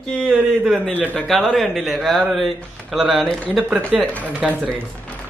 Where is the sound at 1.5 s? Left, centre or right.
Centre.